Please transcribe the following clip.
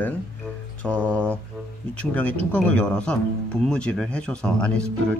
저 유충병의 뚜껑을 열어서 분무질을 해줘서 안에 습도를.